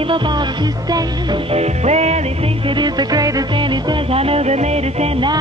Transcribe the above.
A bottle to stand. Well, he thinks it is the greatest, and he says, I know the latest, and now.